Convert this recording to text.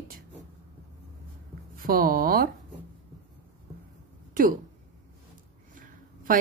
4 2.